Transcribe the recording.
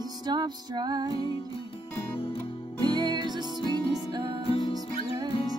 Stop striving. There's a sweetness of His presence.